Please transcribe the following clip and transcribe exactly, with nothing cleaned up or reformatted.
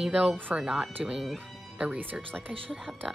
Though, for not doing the research like I should have done.